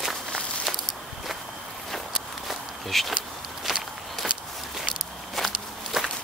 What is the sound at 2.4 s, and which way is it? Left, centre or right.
Walk, centre.